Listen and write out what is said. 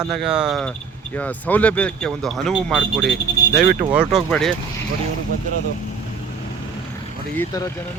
ಸೌಲಭ್ಯಕ್ಕೆ ಒಂದು ಅನುವು ಮಾಡಿಕೊಡಿ. ದಯವಿಟ್ಟು ಹೊರಟೋಗ್ಬೇಡಿ. ನೋಡಿ, ಇವರು ಬಂದಿರೋದು ನೋಡಿ, ಈ ಥರ ಜನನು.